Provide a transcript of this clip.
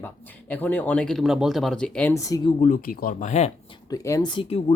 এখন অনেকে তোমরা বলতে পারো যে এমসিকিউগুলো কী করবা। হ্যাঁ, তো এমসিকিউগুলো।